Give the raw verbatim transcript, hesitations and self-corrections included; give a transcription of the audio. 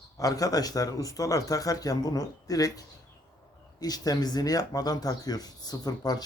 Arkadaşlar, ustalar takarken bunu direkt iç temizliğini yapmadan takıyor. Sıfır parça.